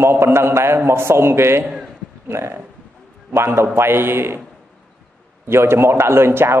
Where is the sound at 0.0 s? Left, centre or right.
Right.